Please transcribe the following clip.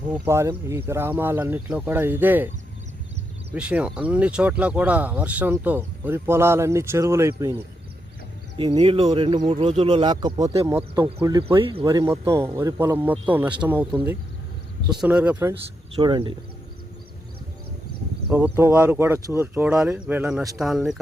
భూపాలెం ఈ గ్రామాలన్నింటిలో కూడా ఇదే విషయం. అన్ని చోట్ల కూడా వర్షంతో వరి పొలాలన్నీ చెరువులైపోయినాయి. ఈ నీళ్లు 2-3 రోజుల్లో లేకపోతే మొత్తం కుళ్ళిపోయి వరి పొలం మొత్తం నష్టమవుతుంది. చూస్తున్నారుగా ఫ్రెండ్స్, చూడండి. ప్రభుత్వం వారు కూడా చూడాలి వీళ్ళ నష్టాలని.